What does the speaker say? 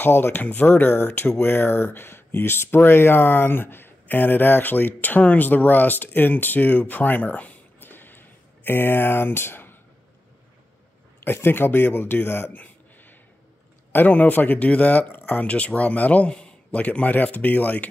Called a converter, to where you spray on and it actually turns the rust into primer. And I think I'll be able to do that. I don't know if I could do that on just raw metal. Like, it might have to be like